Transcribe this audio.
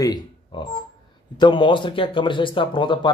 Ó. Então mostra que a câmera já está pronta para